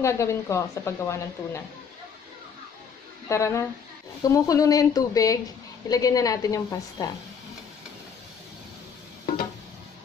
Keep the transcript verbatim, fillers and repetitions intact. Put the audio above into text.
Gagawin ko sa paggawa ng tuna. Tara na. Kumukulo na yung tubig. Ilagay na natin yung pasta.